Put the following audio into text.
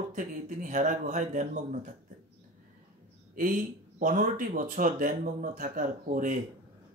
থেকেই তিনি হেরা গুহায় ধ্যানমগ্ন থাকতেন। এই 15টি বছর ধ্যানমগ্ন থাকার পরে।